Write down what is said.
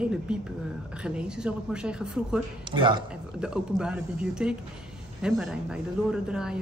Hele bieb gelezen, zal ik maar zeggen, vroeger. Ja. De openbare bibliotheek. Hè, Marijn bij de Loren draaien.